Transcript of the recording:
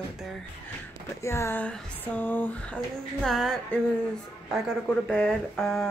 Out there. But yeah, so other than that, I gotta go to bed.